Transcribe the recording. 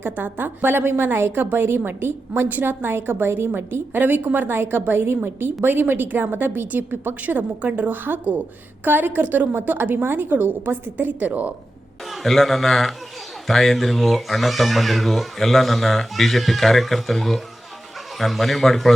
ತಾತ, ಬಲಭೀಮ ನಾಯಕ ಬೈರಿಮಡ್ಡಿ, ಮಂಜುನಾಥ್ ನಾಯಕ ಬೈರಿಮಡ್ಡಿ, ರವಿಕುಮಾರ್ ನಾಯಕ ಬೈರಿಮಡ್ಡಿ, ಬೈರಿಮಡ್ಡಿ ಗ್ರಾಮದ ಬಿಜೆಪಿ ಪಕ್ಷದ ಮುಖಂಡರು ಹಾಗೂ ಕಾರ್ಯಕರ್ತರು ಮತ್ತು ಅಭಿಮಾನಿಗಳು ಉಪಸ್ಥಿತರಿದ್ದರು. ಎಲ್ಲ ನನ್ನ ತಾಯಂದಿರಿಗೂ, ಅಣ್ಣ ತಮ್ಮಂದಿರಿಗೂ, ಎಲ್ಲ ನನ್ನ ಬಿಜೆಪಿ ಕಾರ್ಯಕರ್ತರಿಗೂ ನಾನು ಮನವಿ ಮಾಡಿಕೊಳ್ಳೋದು.